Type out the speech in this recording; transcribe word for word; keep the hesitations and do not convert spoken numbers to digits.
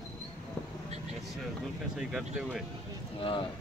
Yes sir, जुल्फे सही करते हुए। हाँ।